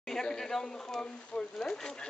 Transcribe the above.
Die heb je er dan gewoon voor het leuk? Of?